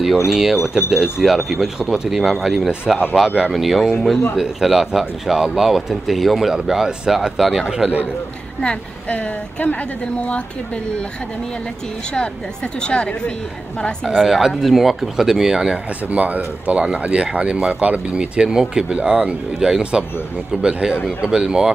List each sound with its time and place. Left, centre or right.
0.3 s speech: centre
7.6 s speech: centre
8.5 s a woman's voice: left
12.8 s a woman's voice: left
14.0 s speech: centre
16.1 s speech: right; by 21.7 s centre